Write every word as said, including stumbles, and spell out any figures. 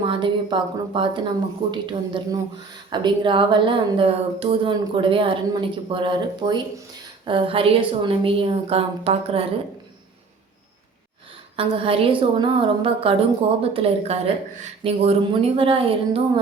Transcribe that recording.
மாதவியை பார்க்கணும், பார்த்து நம்ம கூட்டிகிட்டு வந்துடணும் அப்படிங்கிற ஆவலில் அந்த தூதுவன் கூடவே அரண்மனைக்கு போகிறாரு. போய் ஹரியசோனை மீ கா பார்க்குறாரு. அங்கே ஹரியசோவனும் ரொம்ப கடும் கோபத்தில் இருக்கார். நீங்கள் ஒரு முனிவராக இருந்தும்.